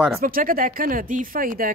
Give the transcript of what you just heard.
Zbog čega dekan DIF-a i